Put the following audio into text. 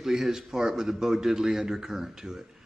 His part with a Bo Diddley undercurrent to it.